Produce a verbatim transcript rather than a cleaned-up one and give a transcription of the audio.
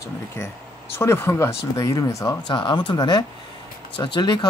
좀 이렇게 손해 보는 것 같습니다. 이름에서. 자, 아무튼 간에 자, 젤리카.